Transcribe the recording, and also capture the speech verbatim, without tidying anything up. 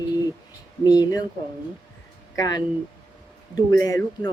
มีเรื่องของ การ ดูแลลูกน้อง